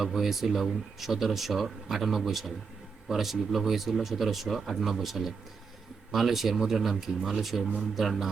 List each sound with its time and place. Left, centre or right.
0.0 s speech: centre